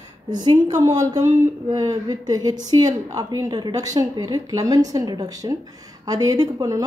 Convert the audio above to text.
Zinc amalgam with HCl அப்படின்ற reduction பேர் கிளமென்சன் reduction. அது எதுக்கு பண்ணணும்னா